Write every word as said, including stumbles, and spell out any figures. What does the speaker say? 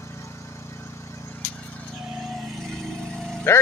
There.